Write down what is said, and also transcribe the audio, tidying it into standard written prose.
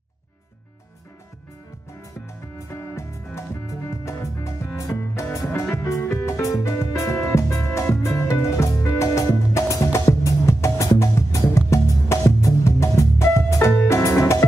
(no speech)